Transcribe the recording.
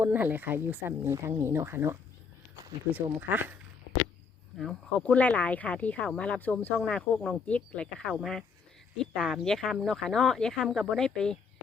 นนั่นแหละค่ะอยู่ซ้ำนี้ทางนี้เนาะค่ะเนาะ คุณผู้ชมคะ เอาขอบคุณหลาย ๆ ค่ะ ที่เข้ามารับชมช่องนาโคกน้องจิกและก็เข้ามา ติดตามยายคำเนาะค่ะเนาะยายคำก็บ่ได้ไป